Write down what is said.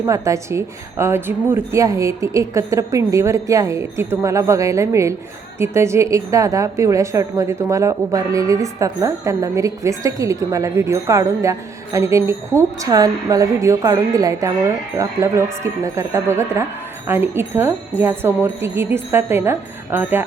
माताची जी मूर्ती आहे ती एकत्र पिंडीवरती आहे, ती तुम्हाला बघायला मिळेल. तिथं जे एक दादा पिवळ्या शर्टमध्ये तुम्हाला उभारलेले दिसतात ना, त्यांना मी रिक्वेस्ट केली की मला व्हिडिओ काढून द्या आणि त्यांनी खूप छान मला व्हिडिओ काढून दिला आहे. त्यामुळं आपला ब्लॉग स्किप न करता बघत राहा. आणि इथं ह्या समोर तिघी दिसतात आहे ना, त्या.